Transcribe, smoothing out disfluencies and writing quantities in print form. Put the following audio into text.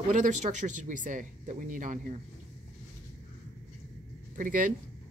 What other structures did we say that we need on here? Pretty good?